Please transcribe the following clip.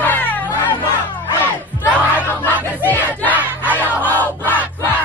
Don't have a mock.